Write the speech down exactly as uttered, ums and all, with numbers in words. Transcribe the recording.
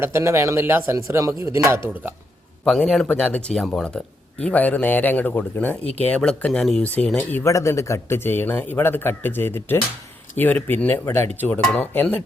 ഇവിടെ തന്നെ വേണമെന്നില്ല, സെൻസർ നമുക്ക് ഇതിന്റെ അകത്ത് കൊടുക്കാം. അപ്പോൾ അങ്ങനെയാണ് ഇപ്പോൾ ഞാനത് ചെയ്യാൻ പോണത്. ഈ വയറ് നേരെ അങ്ങോട്ട് കൊടുക്കണ്. ഈ കേബിളൊക്കെ ഞാൻ യൂസ് ചെയ്യണേ. ഇവിടെ ഇതുണ്ട് കട്ട് ചെയ്യണേ. ഇവിടെ അത് കട്ട് ചെയ്തിട്ട് ഈ ഒരു പിന്ന് ഇവിടെ അടിച്ചു കൊടുക്കണം. എന്നിട്ട്.